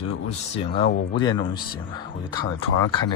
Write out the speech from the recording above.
我醒了，我5点钟醒了，我就躺在床上看。